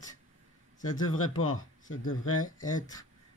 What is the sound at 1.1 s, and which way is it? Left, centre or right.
Speech, left.